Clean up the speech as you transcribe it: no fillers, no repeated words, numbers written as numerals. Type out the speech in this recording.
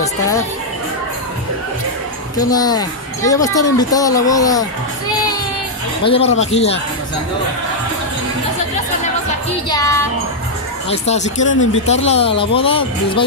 Está. ¿Qué onda? Ella va a estar invitada a la boda. Sí. Va a llevar la vajilla. Nosotros ponemos vajilla. Ahí está, si quieren invitarla a la boda, les va a